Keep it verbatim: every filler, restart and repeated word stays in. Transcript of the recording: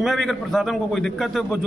में भी अगर प्रशासन को कोई दिक्कत है वो।